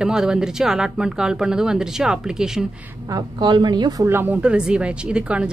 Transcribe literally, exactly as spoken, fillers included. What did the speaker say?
அது வந்துருச்சு. அலாட்மெண்ட் கால் பண்ணதும் வந்துருச்சு. அப்ளிகேஷன் கால் மணியும் ஃபுல் அமௌண்ட்டும் ரிசீவ் ஆயிடுச்சு. இதுக்கான.